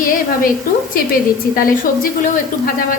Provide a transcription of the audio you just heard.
এভাবে একটু চেপে দিচ্ছি, তাহলে সবজিগুলোও একটু ভাজা।